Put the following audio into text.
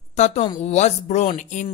Tatum was born in.